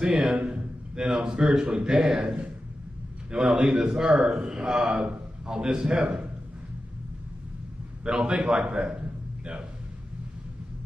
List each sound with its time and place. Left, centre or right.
0.0 s a man's voice: right
3.3 s a man's voice: centre
8.0 s a man's voice: right